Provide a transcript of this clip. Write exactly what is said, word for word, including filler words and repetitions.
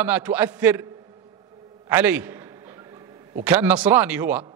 تؤثر عليه، وكان نصراني هو.